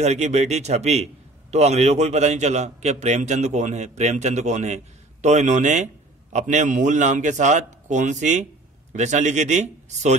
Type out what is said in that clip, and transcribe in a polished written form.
घर की बेटी छपी तो अंग्रेजों को भी पता नहीं चला कि प्रेमचंद कौन है, प्रेमचंद कौन है। तो इन्होंने अपने मूल नाम के साथ कौन सी रचना लिखी थी?